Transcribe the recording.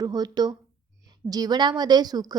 होतो. जीवनामध्ये सुख.